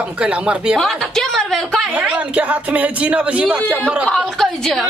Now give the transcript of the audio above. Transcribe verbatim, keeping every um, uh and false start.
हम कैला मरबे? हां त के मरबेल का? भगवान के हाथ में है जीना जीवा के मरब। कहलकै जे।